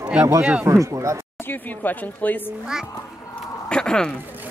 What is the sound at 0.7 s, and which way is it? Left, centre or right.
Speech, right.